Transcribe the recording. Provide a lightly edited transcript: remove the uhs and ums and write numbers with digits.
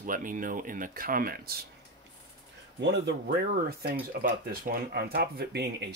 Let me know in the comments. One of the rarer things about this one, on top of it being a